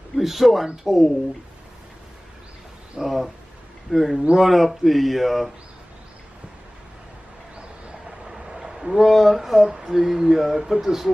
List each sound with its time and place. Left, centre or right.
0.2 s speech: centre
3.0 s speech: centre
8.5 s a sound: right
9.1 s speech: centre
9.6 s speech: right